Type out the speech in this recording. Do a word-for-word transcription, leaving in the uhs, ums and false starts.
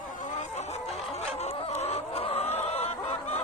(no speech)